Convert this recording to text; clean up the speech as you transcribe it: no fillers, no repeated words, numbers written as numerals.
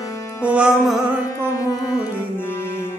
ও আমার কমলিনী।